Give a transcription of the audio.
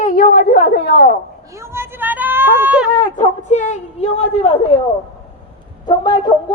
이용하지 마세요. 이용하지 마라. 학생을 정치에 이용하지 마세요. 정말 경고.